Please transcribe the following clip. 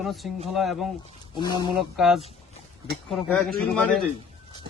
শৃঙ্খলা এবং উন্নয়নমূলক কাজ, বৃক্ষরোপণ থেকে শুরু করে।